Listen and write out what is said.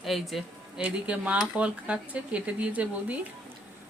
এই যে এদিকে মা ফল খাচ্ছে, কেটে দিয়েছে বৌদি।